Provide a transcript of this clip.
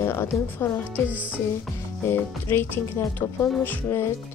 Adım Farah dizisi reytingler toplamış ve